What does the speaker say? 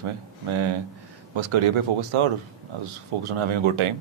में मैं बस करियर पे फोकस था और I was focused on having a good time.